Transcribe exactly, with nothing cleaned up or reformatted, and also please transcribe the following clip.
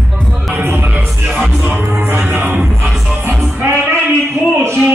ใครไม่มีคู่ชู